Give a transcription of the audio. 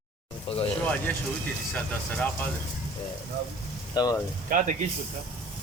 Şu aliye şehûtê dîsa da sera qadir. Tamam. Ka te geç bike.